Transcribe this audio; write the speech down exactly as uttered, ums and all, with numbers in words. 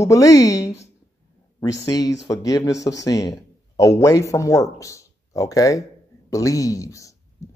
Believes receives forgiveness of sin away from works. Okay? Believes.